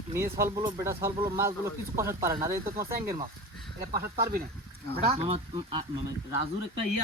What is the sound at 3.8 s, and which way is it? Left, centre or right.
Speech, right.